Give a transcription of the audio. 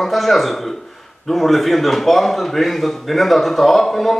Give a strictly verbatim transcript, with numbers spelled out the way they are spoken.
Avantajează că drumurile fiind în pantă, venind, venind atâta apă, normal.